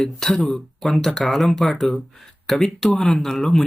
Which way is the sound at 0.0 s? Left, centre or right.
Centre.